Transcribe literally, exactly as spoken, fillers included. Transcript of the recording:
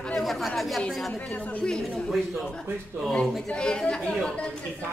E gli ha fatto gli appello perché non vuole nemmeno quello. Questo, questo io ti